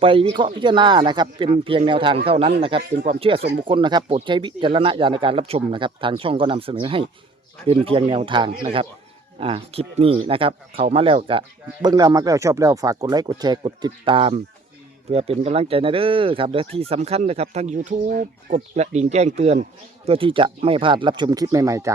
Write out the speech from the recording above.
ไปวิเคราะห์พิจารณานะครับ เป็นเพียงแนวทางเท่านั้นนะครับ เป็นความเชื่อส่วนบุคคลนะครับ โปรดใช้วิจารณญาณในการรับชมนะครับ ทางช่องก็นำเสนอให้ เป็นเพียงแนวทางนะครับ คลิปนี้นะครับ เข้ามาแล้วกะเบิ่งแล้วมักแล้วชอบแล้วฝากกดไลค์กดแชร์กดติดตาม เพื่อเป็นกำลังใจนะเด้อครับเด้อที่สำคัญนะครับทาง YouTube กดกระดิ่งแจ้งเตือน เพื่อที่จะไม่พลาดรับชมคลิปใหม่ๆจาก